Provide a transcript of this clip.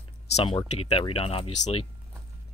Some work to get that redone, obviously.